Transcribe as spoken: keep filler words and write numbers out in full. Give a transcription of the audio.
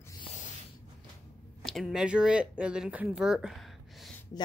And measure it and then convert.